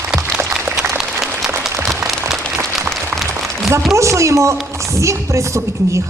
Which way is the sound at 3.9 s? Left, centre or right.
Right.